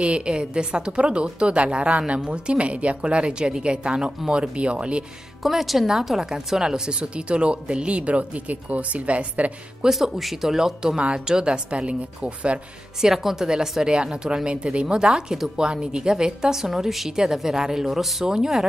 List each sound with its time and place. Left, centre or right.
0.0 s a woman's voice: right
5.4 s speech: centre
6.6 s a woman's voice: centre
9.8 s a woman's voice: centre; by 12.5 s right
13.0 s a woman's voice: centre